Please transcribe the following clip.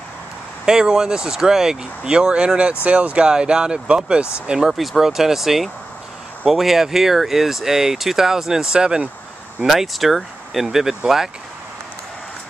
Hey everyone, this is Greg, your internet sales guy down at Bumpus in Murfreesboro, Tennessee. What we have here is a 2007 Nightster in vivid black.